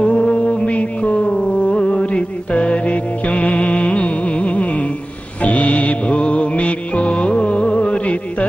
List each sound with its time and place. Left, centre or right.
0.0 s music: left